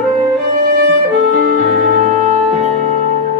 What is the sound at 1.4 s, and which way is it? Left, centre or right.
Music, right.